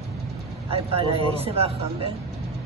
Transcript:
Ahí para, ahí se bajan, ¿ves?